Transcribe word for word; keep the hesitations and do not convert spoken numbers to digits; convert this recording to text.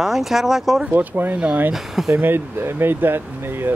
Cadillac motor? four twenty-nine. They made, they made that in the uh,